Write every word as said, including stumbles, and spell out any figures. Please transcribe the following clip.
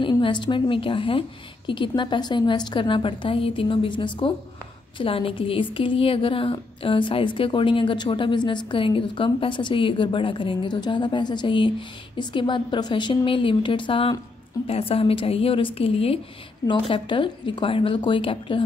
Investment में क्या है कि कितना पैसा इन्वेस्ट करना पड़ता है ये तीनों बिजनेस को चलाने के लिए। इसके लिए अगर साइज़ के अकॉर्डिंग अगर छोटा बिजनेस करेंगे तो कम पैसा चाहिए, अगर बड़ा करेंगे तो ज़्यादा पैसा चाहिए। इसके बाद प्रोफेशन में लिमिटेड सा पैसा हमें चाहिए और इसके लिए no capital required, मतलब कोई कैपिटल।